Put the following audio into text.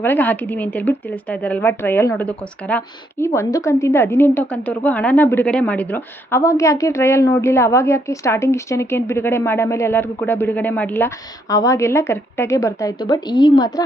ಒಳಗೆ ಹಾಕಿದ್ದೀವಿ ಅಂತ ಹೇಳ್ಬಿಟ್ಟು ತಿಳಿಸ್ತಾ ಇದ್ದಾರಲ್ವ ಟ್ರಯಲ್ ನೋಡೋದಕ್ಕೋಸ್ಕರ. ಈ ಒಂದು ಕಂತಿಂದ 18 ಕಂತವರೆಗೂ ಹಣನ ಬಿಡುಗಡೆ ಮಾಡಿದರು. ಅವಾಗ ಯಾಕೆ ಟ್ರಯಲ್ ನೋಡಲಿಲ್ಲ? ಅವಾಗ ಯಾಕೆ ಸ್ಟಾರ್ಟಿಂಗ್ ಇಷ್ಟು ಜನಕ್ಕೆ ಏನು ಬಿಡುಗಡೆ ಮಾಡಾಮೇಲೆ ಎಲ್ಲರಿಗೂ ಕೂಡ ಬಿಡುಗಡೆ ಮಾಡಲಿಲ್ಲ? ಅವಾಗೆಲ್ಲ ಕರೆಕ್ಟಾಗೇ ಬರ್ತಾಯಿತ್ತು. ಬಟ್ ಈಗ ಮಾತ್ರ.